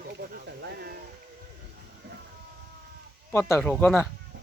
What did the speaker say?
Poj tawm saum ko ntag.